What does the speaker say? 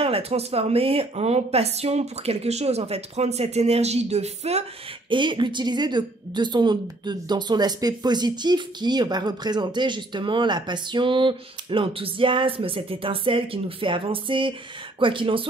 La transformer en passion pour quelque chose, en fait, prendre cette énergie de feu et l'utiliser dans son aspect positif qui va représenter justement la passion, l'enthousiasme, cette étincelle qui nous fait avancer, quoi qu'il en soit.